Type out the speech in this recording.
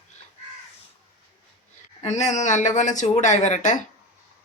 എണ്ണയൊന്ന് നല്ലപോലെ ചൂടായി വരട്ടെ.